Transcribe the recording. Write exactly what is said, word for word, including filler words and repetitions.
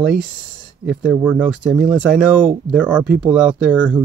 Place if there were no stimulants. I know there are people out there who